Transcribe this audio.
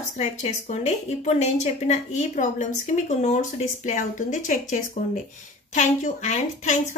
Subscribe చేసుకోండి. ఇప్పుడు నేను చెప్పిన ఈ ప్రాబ్లమ్స్కి మీకు నోట్స్ డిస్ప్లే అవుతుంది, చెక్ చేసుకోండి. Thank you and thanks.